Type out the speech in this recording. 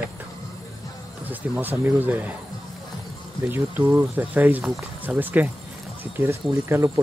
Entonces, estimados amigos de YouTube, de Facebook, ¿sabes qué? Si quieres publicarlo por